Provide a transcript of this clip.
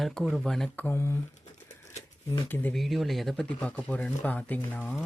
எல்லாருக்கும் ஒரு வணக்கம். இன்றைக்கி இந்த வீடியோவில் எதை பற்றி பார்க்க போகிறேன்னு பார்த்தீங்கன்னா,